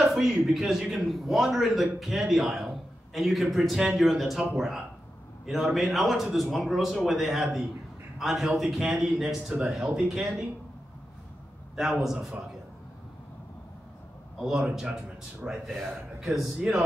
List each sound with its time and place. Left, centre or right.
0.0 s a man's voice: centre
9.5 s speech: right
9.9 s a man's voice: centre
11.7 s a man's voice: centre
14.4 s a man's voice: centre
15.6 s a man's voice: centre